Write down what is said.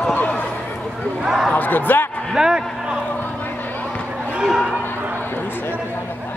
That was good. Zach! Zach!